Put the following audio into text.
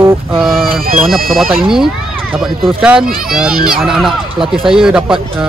Perlawanan persahabatan ini dapat diteruskan dan anak-anak pelatih saya dapat.